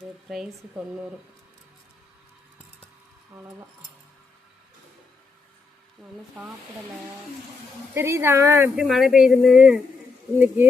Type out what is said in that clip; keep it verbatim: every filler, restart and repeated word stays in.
Price தொண்ணூறு. அவ்வளோதான். நான் இன்னும் சாப்பிடலை. தெரியுதா எப்படி மழை பெய்யுதுன்னு இன்னைக்கு?